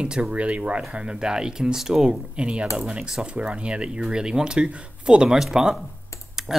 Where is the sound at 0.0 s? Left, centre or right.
Right; by 2.0 s centre.